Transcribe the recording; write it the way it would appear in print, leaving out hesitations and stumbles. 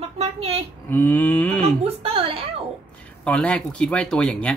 มากๆไง ต้อง booster แล้ว ตอนแรกกูคิดว่าไอ้ตัวอย่างเงี้ย